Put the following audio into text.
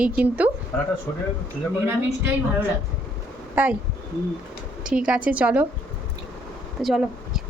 কিন্তু নিরামিষটাই ভালো লাগছে। তাই ঠিক আছে, চলো তো চলো।